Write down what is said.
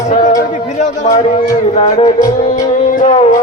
मारी लाडली.